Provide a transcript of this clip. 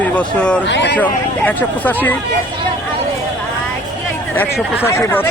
বছর 185 185।